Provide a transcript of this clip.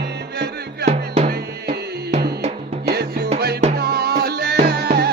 வெறுக்கவில்லை. இயேசுவை போல.